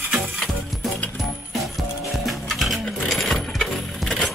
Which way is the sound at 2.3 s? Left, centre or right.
Centre.